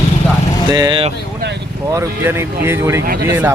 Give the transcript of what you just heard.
તે 100 રૂપિયાની બે જોડી કીધી એટલે.